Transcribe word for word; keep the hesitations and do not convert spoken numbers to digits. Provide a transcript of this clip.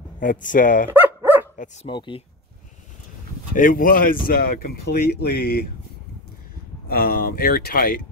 That's, uh, that's Smokey. It was, uh, completely, um, airtight.